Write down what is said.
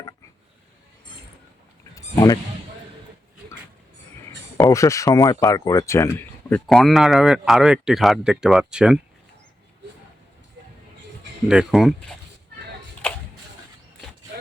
অনেক অবসর সময় পার করেছেন। ওই কর্নারের আরও একটি ঘাট দেখতে পাচ্ছেন, দেখুন।